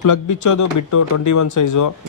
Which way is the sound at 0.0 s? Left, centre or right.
Left.